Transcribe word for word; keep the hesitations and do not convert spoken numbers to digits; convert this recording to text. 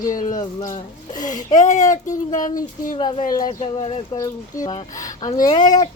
গেল মা। এই এতিম আমি কিভাবে লেখাপড়া করব কি? আমি এই।